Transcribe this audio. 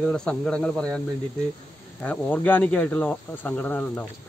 സങ്കടങ്ങൾ പറയാൻ വേണ്ടിയിട്ട് ഓർഗാനിക്കായിട്ടുള്ള സംഘടനകളുണ്ടാവും.